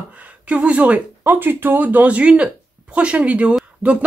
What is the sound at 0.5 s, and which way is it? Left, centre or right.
Speech, right.